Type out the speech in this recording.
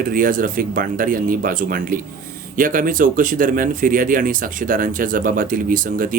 रियाज रफिक बाणदार यांनी बाजू मांडली. या कामी चौकशी दरम्यान फिर्यादी आणि साक्षीदारांच्या जबाबातील विसंगती.